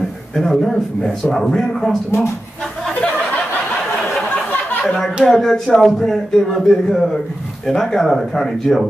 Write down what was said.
And I learned from that, so I ran across the mall. And I grabbed that child's parent, gave her a big hug, and I got out of county jail.